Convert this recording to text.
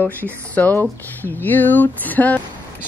She's so cute.